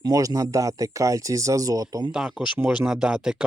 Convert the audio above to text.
Можна дати кальцій з азотом, також можна дати.